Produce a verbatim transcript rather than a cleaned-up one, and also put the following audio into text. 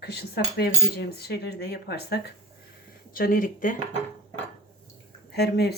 Kışın saklayabileceğimiz şeyleri de yaparsak canerik de her mevsim.